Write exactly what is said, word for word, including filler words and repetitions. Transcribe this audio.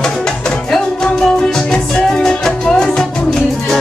Eu não vou esquecer tanta coisa bonita.